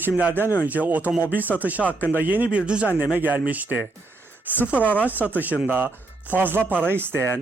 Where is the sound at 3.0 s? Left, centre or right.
Right.